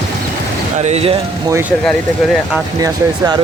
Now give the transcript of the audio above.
আর এই যে মহিষের গাড়িতে করে আখ নিয়ে আসা হয়েছে। আর।